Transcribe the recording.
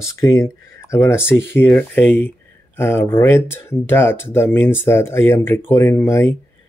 Screen, I'm gonna see here a red dot. That means that I am recording my